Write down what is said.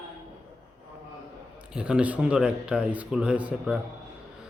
এখানে সুন্দর একটা স্কুল হয়েছে। প্রায়।